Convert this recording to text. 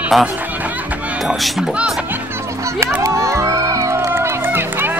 A další bod.